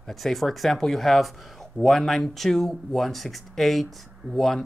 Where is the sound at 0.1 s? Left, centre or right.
Centre.